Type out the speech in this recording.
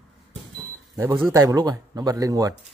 Đấy, bác giữ tay một lúc này, nó bật lên nguồn.